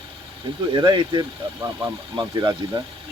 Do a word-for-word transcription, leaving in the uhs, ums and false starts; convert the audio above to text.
কিন্তু এরা এতে মানতে রাজি না।